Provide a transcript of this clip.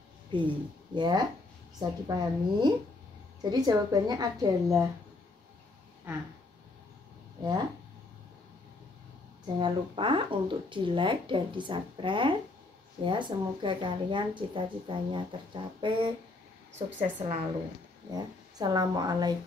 B ya. Bisa dipahami? Jadi jawabannya adalah A. Ya. Jangan lupa untuk di like dan di subscribe ya. Semoga kalian cita-citanya tercapai, sukses selalu ya. Assalamualaikum.